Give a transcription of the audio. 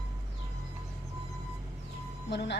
म्हणून.